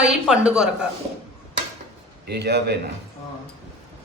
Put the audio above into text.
ఈ పండు కొరక. ఏ జాబ్ అయినా.